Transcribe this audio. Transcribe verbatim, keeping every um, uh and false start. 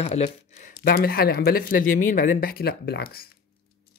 الف، بعمل حالي عم بلف لليمين، بعدين بحكي لا بالعكس.